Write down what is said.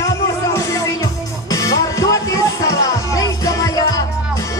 Nosauksim viņu, var doties savā bīstamajā.